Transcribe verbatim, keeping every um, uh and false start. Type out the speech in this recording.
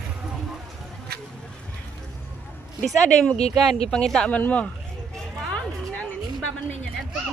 Bisa day mo gikan, gipangita man mo. Nanimba man niya.